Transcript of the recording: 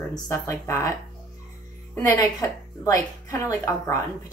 And stuff like that. And then I cut like kind of like au gratin.